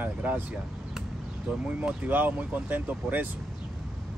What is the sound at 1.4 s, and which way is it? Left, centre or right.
Speech, centre.